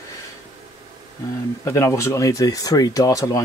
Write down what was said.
But then I've also got to need the 3 data lines.